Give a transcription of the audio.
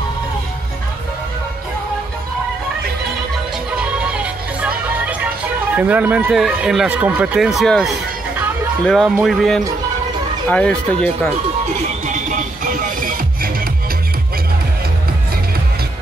Generalmente en las competencias le va muy bien a este Jetta.